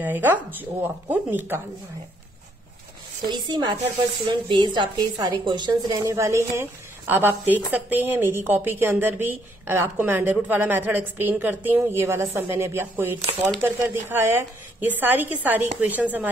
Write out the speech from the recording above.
जाएगा जो आपको निकालना है। तो इसी मेथड पर स्टूडेंट बेस्ड आपके सारे क्वेश्चंस रहने वाले हैं। अब आप देख सकते हैं मेरी कॉपी के अंदर भी, अब आपको मैं अंडर रूट वाला मेथड एक्सप्लेन करती हूँ। ये वाला सब मैंने अभी आपको 8 सॉल्व कर कर दिखाया है। ये सारी की सारी इक्वेशंस हमारी।